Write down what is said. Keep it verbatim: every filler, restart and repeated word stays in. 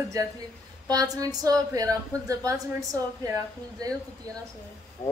जाती। पाँच मिनट सो फिर आँख खुल जाए, पाँच मिनट सो फिर आँख खुल जाए, कुतिया ना सोए।